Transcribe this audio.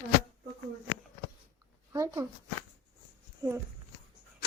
Ha, bak orada. Orada. Hı.